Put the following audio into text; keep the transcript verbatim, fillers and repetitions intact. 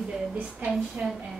The distension and